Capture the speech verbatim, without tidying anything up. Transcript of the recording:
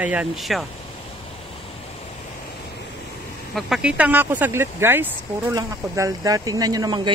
Ayan siya. Magpakita nga ako saglit, guys. Puro lang ako daldal. Tingnan nyo naman, guys.